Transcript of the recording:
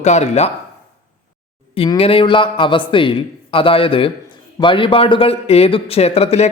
കൊടുക്കാറില്ല. ഇങ്ങനെയുള്ള അവസ്ഥയിൽ, അതായത് വഴിപാടുകൾ ഏതു ക്ഷേത്രത്തിലെ